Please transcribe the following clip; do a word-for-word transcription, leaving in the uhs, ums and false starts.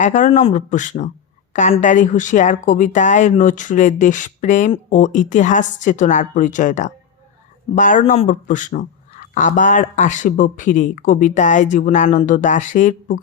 এগারো নম্বর প্রশ্ন, কান্ডারি হুঁশিয়ার কবিতায় নজরুলের দেশপ্রেম ও ইতিহাস চেতনার পরিচয় দাও। বারো নম্বর প্রশ্ন, আবার আসিব ফিরে কবিতায় জীবনানন্দ দাশের।